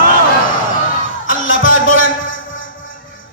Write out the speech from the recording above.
আল্লাহ পাক বলেন।